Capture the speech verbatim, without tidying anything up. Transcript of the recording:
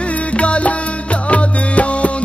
गल याद।